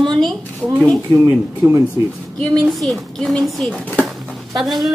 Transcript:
Cumin seed. Cumin seed. Cumin seed. Pag